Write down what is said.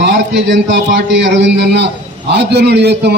Bharatiya Janata party Arvind అన్న ఆధ్వర్యంలో చేస్తాం.